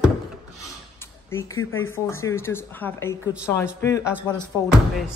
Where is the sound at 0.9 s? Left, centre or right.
Centre.